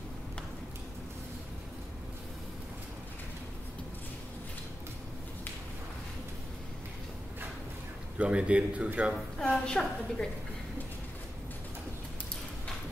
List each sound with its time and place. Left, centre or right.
8.2 s speech: centre
9.5 s a woman's voice: centre